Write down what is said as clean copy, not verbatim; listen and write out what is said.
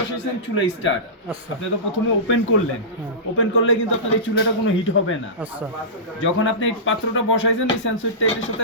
বসাইছেন, চুলা স্টার্ট। আপনি তো প্রথমে ওপেন করলেন, ওপেন করলে কিন্তু আপনার এই চুলাটা কোনো হিট হবে না। যখন আপনি এই পাত্রটা বসাইছেন, এই সেন্সরটা এটার সাথে।